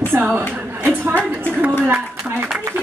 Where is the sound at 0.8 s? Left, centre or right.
Right.